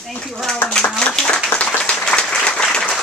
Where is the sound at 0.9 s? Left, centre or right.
Centre.